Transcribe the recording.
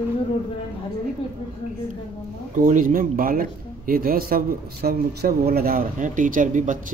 College में बालक ये तो सब मुझसे वो लगा रखे हैं, टीचर भी बच्चे।